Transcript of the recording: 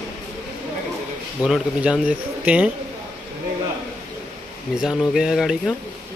Bonnet का मिजान देख सकते हैं, मिजान हो गया है गाड़ी का।